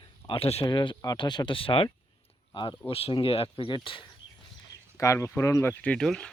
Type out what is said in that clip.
28 28 28 সার, আর ওর সঙ্গে এক প্যাকেট কার্বোফুরন বা ফ্রিডোল।